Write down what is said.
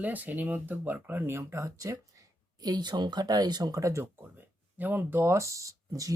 শ্রেণীমধ্যক বার করার নিয়মটা হচ্ছে এই সংখ্যাটা এই সংখ্যাটা যোগ করবে। যেমন 10 0।